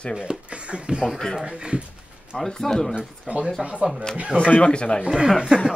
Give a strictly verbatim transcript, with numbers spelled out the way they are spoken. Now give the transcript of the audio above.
チームへ。オッケー。アレクサンドロの理屈か。小ネタ挟むのやめよう。そういうわけじゃないよ。